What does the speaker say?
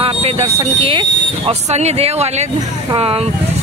पे दर्शन किए और शनिदेव वाले।